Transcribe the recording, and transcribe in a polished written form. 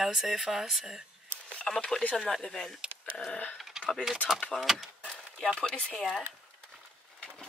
So far, so I'm gonna put this on like the vent, probably the top one. Yeah, I put this here.